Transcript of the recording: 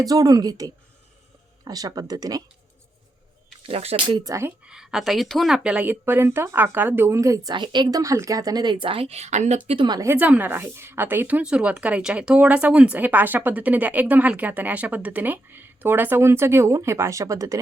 जोडून घेते अशा पद्धतीने. लक्षात घ्यायचं आहे. आता इथून आपल्याला इथपर्यंत आकार देऊन घ्यायचा आहे. एकदम हलक्या हाताने द्यायचा आहे आणि नक्की तुम्हाला हे जमणार आहे. आता इथून सुरुवात करायची आहे. थोडासा उंच हे पहा अशा पद्धतीने द्या, एकदम हलक्या हाताने अशा पद्धतीने थोडासा उंच घेऊन हे पहा अशा पद्धतीने.